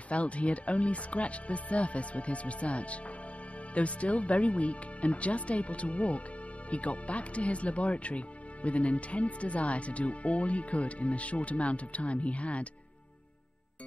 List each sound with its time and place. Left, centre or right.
0.1 s speech: left